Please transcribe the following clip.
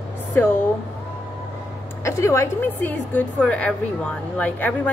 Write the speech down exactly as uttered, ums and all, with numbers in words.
So actually vitamin C is good for everyone, like everyone.